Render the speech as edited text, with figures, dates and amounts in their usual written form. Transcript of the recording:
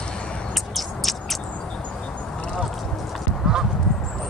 (no speech)